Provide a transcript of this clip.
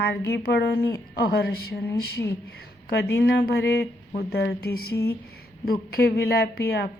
मार्गी पडोनी अहर्निशी, कधी न भरे उदर तिसी. दुःखे विलापी.